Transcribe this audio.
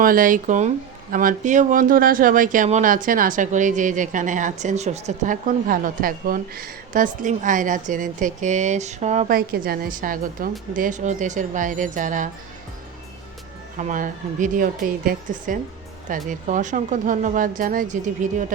আলাইকুম আমার প্রিয় বন্ধুরা, সবাই কেমন আছেন? আশা করি যে যেখানে আছেন সুস্থ থাকুন, ভালো থাকুন। তাসলিম আয়রা চ্যানেল থেকে সবাইকে জানাই স্বাগতম। দেশ ও দেশের বাইরে যারা আমার ভিডিওটি দেখতেছেন তাদেরকে অসংখ্য ধন্যবাদ জানাই। যদি ভিডিওটা